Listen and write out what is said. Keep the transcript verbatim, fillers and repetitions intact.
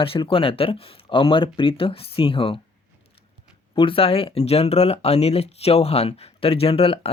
Marshal कोण आहे? तर अमरप्रीत सिंह. पुढचा आहे जनरल अनिल चौहान. तर जनरल.